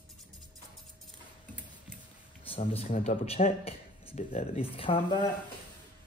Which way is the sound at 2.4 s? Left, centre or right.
Left.